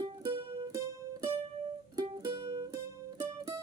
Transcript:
(no speech)